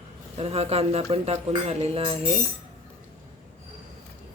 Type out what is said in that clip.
तर हा कांदा पण टाकून झालेला आहे.